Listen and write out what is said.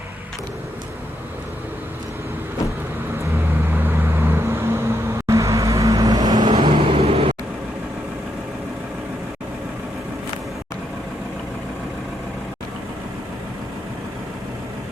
(no speech)